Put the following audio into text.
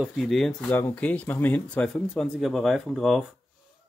Auf die Idee zu sagen, okay, ich mache mir hinten zwei 25er Bereifung drauf.